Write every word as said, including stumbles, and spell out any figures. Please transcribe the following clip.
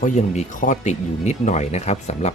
ก็ยังมีข้อติอยู่นิดหน่อยนะครับสำหรับ